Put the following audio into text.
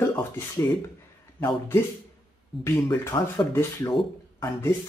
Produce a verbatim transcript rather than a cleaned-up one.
Of the slab. Now this beam will transfer this load on this.